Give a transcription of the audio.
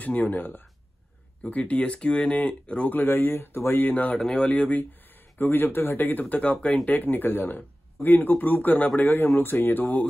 नहीं होने वाला, क्योंकि TSQA ने रोक लगाई है, तो भाई ये ना हटने वाली है अभी, क्योंकि जब तक हटेगी तब तक आपका इंटेक निकल जाना है, क्योंकि इनको प्रूव करना पड़ेगा कि हम लोग सही है, तो वो।